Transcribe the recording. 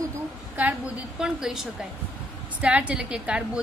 હતું? કાર્બોદિત પણ કહી શકાય. સ્ટાર્ચ એટલે કે કાર્બોદિત.